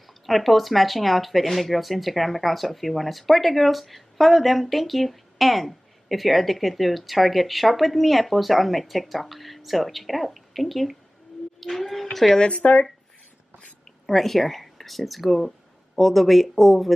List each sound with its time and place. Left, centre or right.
0.0 s speech: centre
12.4 s speech: left
14.0 s speech: centre